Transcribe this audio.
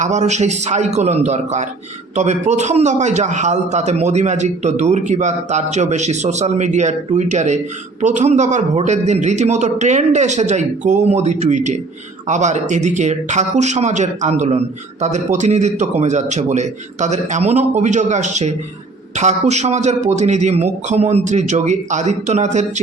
আবারও সেই সাইক্লোন দরকার। তবে প্রথম দফায় যা হাল, তাতে মোদি ম্যাজিক তো দূর কি বাত, তার চেয়েও বেশি সোশ্যাল মিডিয়া টুইটারে প্রথম দফার ভোটের দিন রীতিমতো ট্রেন্ডে এসে যায় গো মোদি টুইটে। আবার এদিকে ঠাকুর সমাজের আন্দোলন, তাদের প্রতিনিধিত্ব কমে যাচ্ছে বলে তাদের এমনও অভিযোগ আসছে, ঠাকুর সমাজের প্রতিনিধি মুখ্যমন্ত্রী যোগী আদিত্যনাথের।